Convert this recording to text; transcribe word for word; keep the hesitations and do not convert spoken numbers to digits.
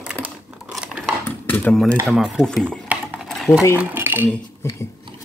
Ditemenin sama Pufi. Pufi ini.